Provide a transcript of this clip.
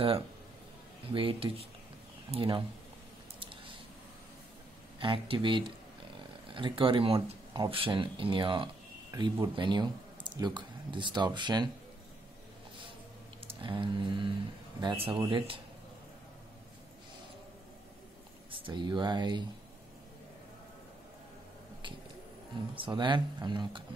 The way to, you know, activate recovery mode option in your reboot menu. Look, this is the option, and that's about it. It's the UI. Okay, so that I'm